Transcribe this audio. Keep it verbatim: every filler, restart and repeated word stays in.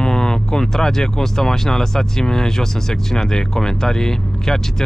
Cum trage, cum stă mașina, lăsați-mi jos în secțiunea de comentarii. Chiar citesc.